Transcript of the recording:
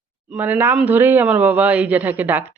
মানে নাম ধরেই আমার বাবা এই জ্যাঠাকে ডাকতেন।